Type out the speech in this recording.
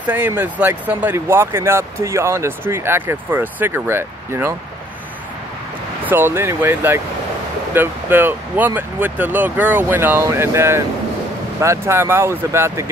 Same as like somebody walking up to you on the street asking for a cigarette, you know? So anyway, like the woman with the little girl went on, and then by the time I was about to